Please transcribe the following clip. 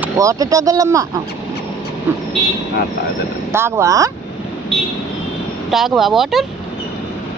Water తాగలమ్మా. తాగవా? తాగవా water?